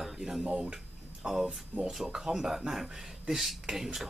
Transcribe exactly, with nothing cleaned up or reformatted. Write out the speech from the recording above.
you know, mold of Mortal Kombat. Now, this game's got